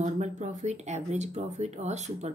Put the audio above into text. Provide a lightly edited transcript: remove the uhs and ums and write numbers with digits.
Normal profit, average profit और super.